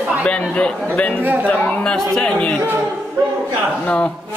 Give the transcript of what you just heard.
Będę tam na scenie. No.